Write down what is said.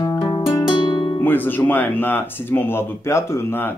Мы зажимаем на седьмом ладу пятую, на